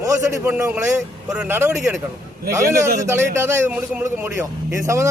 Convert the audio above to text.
மோசடி பண்ணவங்களை ஒரு நடவடிக்கை எடுக்கணும். தமிழக அரசு தலையிட்டாதான் இது முழுக்க முழுக்க முடியும். இது சம்பந்தமா.